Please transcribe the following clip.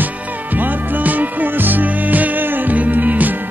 Hmartlang khua selin.